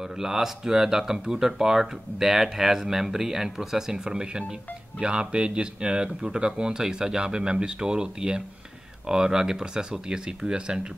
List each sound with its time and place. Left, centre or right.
0.0 s speech: centre